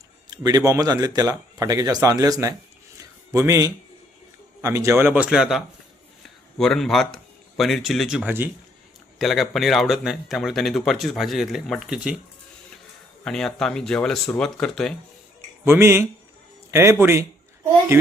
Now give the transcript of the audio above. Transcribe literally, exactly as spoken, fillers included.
बिडी बॉम्बच आणलेत त्याला, फटाके जास्त आणलेच नाही. भूमी, आम्ही जेवायला बसलो आहे आता. वरण भात, पनीर चिल्लीची भाजी. त्याला काय पनीर आवडत नाही, त्यामुळे त्यांनी दुपारचीच भाजी घेतली मटकीची. आणि आता आम्ही जेवायला सुरुवात करतोय. भूमी, ए पुरी. टी.